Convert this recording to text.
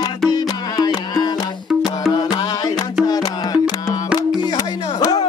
मायालाई तर लगाइरहन्छ रङ। हो कि होइन?